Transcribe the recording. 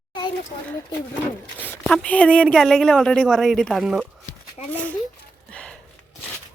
അതിനെ കൊന്നിട്ട് ഇവിടുന്ന്. അമ്മേ, നീ എനിക്ക് അല്ലെങ്കിൽ ഓൾറെഡി കുറേ ഇടി തന്നു. അല്ലെങ്കിൽ.